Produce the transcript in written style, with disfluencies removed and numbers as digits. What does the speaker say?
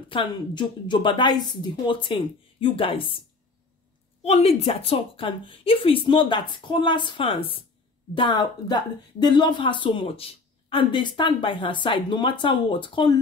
Can jeopardize the whole thing, you guys. Only their talk can. If it's not that Kola's fans that they love her so much and they stand by her side no matter what.